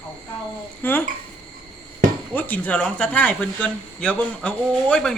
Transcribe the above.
เฮ้ย โอ้ยกินฉลองสะท้ายเพิ่นเกินเดี๋ยวเบิ่งเอาโอ้ยเบิ่ง